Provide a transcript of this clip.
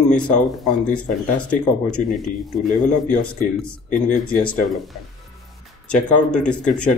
Miss out on this fantastic opportunity to level up your skills in WebGIS development. Check out the description